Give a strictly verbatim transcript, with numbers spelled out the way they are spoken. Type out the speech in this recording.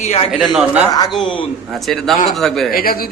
এটা নর না? আগুন। আচ্ছা, এটার দাম কত থাকবে? এটা যদি।